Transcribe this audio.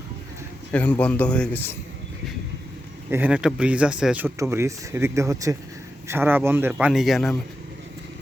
এখন বন্ধ হয়ে গেছে। এখানে একটা ব্রিজ আছে, ছোট্ট ব্রিজ। এদিক দিয়ে হচ্ছে সারা বন্ধের পানি গিয়ে নামে।